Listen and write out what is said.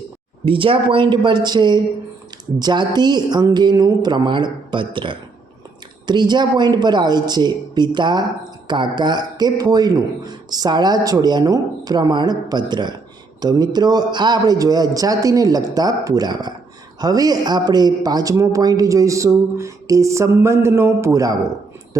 બીજા પોઈન્ટ પર છે જાતિ અંગેનું પ્રમાણપત્ર. ત્રીજા પોઈન્ટ પર આવે છે પિતા, કાકા કે ફોઈનું શાળા છોડ્યાનું પ્રમાણપત્ર. તો મિત્રો, આ આપણે જોયા જાતિને લગતા પુરાવા. હવે આપણે પાંચમો પોઈન્ટ જોઈશું કે સંબંધનો પુરાવો. તો